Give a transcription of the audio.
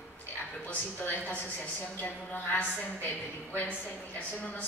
A propósito de esta asociación que algunos hacen de delincuencia y migración, uno